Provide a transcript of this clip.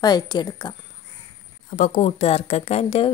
വഴറ്റിയെടുക്കാം. അപ്പോൾ കൂട്ടുകാർക്കൊക്കെ എന്റെ